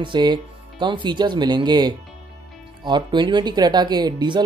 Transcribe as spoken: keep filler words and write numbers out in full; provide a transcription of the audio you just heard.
से कम फीचर्स मिलेंगे। और ट्वेंटी ट्वेंटी क्रेटा के डीजल।